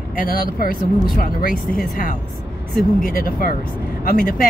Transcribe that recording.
And another person, we was trying to race to his house, see who can get there the first. I mean, the fact.